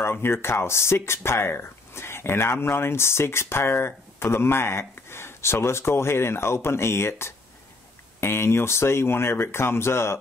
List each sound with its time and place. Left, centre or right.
0.0 s speech: left